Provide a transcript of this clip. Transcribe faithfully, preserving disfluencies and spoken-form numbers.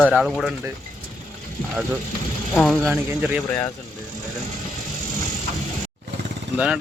ഒരാളും കൂടെ ഉണ്ട്. അത് ഓൻ കാണിക്കാൻ ചെറിയ പ്രയാസമുണ്ട്. എന്തായാലും എന്താണ്.